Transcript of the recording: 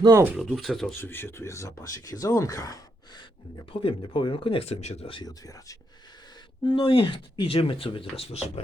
No, w lodówce to oczywiście tu jest zapasik jedzonka. Nie powiem, nie powiem, tylko nie chce mi się teraz jej otwierać. No i idziemy sobie teraz, proszę.